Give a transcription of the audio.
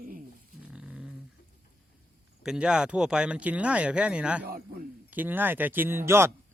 เป็นหญ้าทั่วไปมันกินง่ายอะแพะนี่นะ ยอดมัน กินง่ายแต่กินยอด